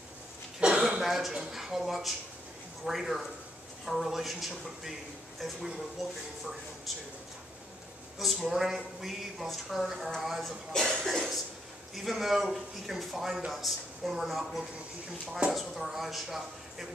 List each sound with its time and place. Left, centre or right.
0.6 s cough: centre
1.0 s a man's voice: centre
8.2 s a woman's voice: centre
10.7 s speech: centre
11.9 s a woman's voice: centre